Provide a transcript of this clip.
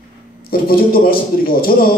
그리고 그 정도 말씀드리고 저는.